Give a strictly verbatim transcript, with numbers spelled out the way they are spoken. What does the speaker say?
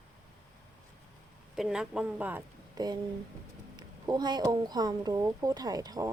เป็นนักบำบัด เป็น ผู้ให้องค์ความรู้ผู้ถ่ายทอด